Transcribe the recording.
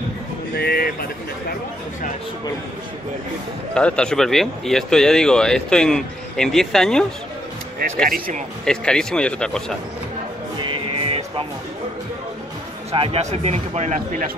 Donde parece un Starbucks, o sea, es súper, súper pijo. Claro, está súper bien. Y esto, ya digo, esto en 10 años es carísimo. Es carísimo y es otra cosa. Y es, vamos. O sea, ya se tienen que poner las pilas.